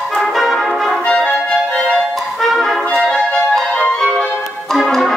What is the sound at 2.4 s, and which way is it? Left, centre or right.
Music, centre.